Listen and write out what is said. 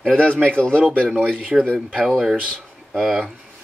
And it does make a little bit of noise. You hear the impellers.